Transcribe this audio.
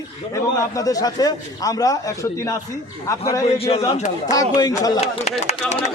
এবং আপনাদের সাথে আমরা 103 আছি, আপনারা এগিয়ে যান, থাকবো ইনশাল্লাহ।